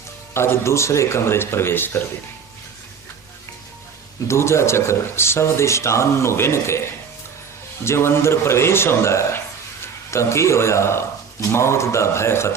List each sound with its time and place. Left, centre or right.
0.3 s speech: left
4.3 s speech: left
7.9 s speech: left